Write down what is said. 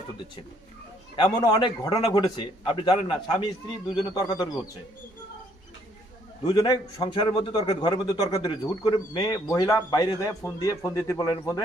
দিচ্ছেন। এমনও অনেক ঘটনা ঘটেছে, আপনি জানেন না, স্বামী স্ত্রী দুজনে তর্কাতর্কি হচ্ছে, দুজনে সংসারের মধ্যে তর্ক, ঘরের মধ্যে তর্কাতর্কি হচ্ছে, হুট করে মেয়ে মহিলা বাইরে যায়, ফোন দিয়ে ত্রিপল ফোন।